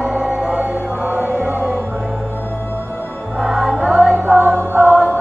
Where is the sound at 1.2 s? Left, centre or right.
Right.